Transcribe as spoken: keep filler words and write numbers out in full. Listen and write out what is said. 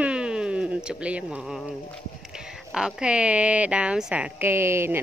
ជប់លៀងហ្មង។ អូខេ ដើមសាកេអ្នក។